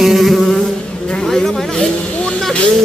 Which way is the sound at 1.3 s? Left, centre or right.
Centre.